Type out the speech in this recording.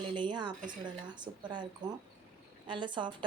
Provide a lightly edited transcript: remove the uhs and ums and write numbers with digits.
ஆப்பம் சுடலாம், சூப்பராக இருக்கும். நல்லா சாஃப்டாக.